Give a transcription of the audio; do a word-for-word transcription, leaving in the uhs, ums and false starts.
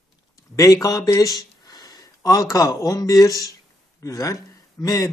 B K beş, A K on bir, güzel. M